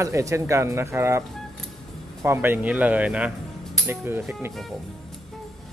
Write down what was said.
51 เช่นกันนะครับ คว่ำไปอย่างนี้เลยนะ นี่คือเทคนิคของผม